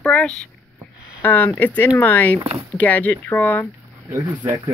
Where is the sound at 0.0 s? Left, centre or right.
Centre.